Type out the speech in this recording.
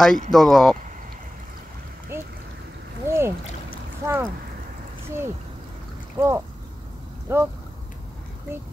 はい、どうぞ。 1、2、3、4、5、6、7。